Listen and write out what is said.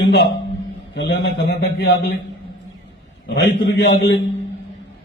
ಕಲ್ಯಾಣ ಕರ್ನಾಟಕಕ್ಕೆ ಆಗಲಿ, ರೈತರಿಗೆ ಆಗಲಿ.